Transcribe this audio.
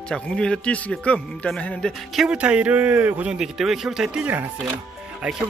자, 공중에서 뛸 수 있게끔 일단은 했는데 케이블 타이를 고정되기 때문에 케이블 타이 뛰질 않았어요. 아예 케이블.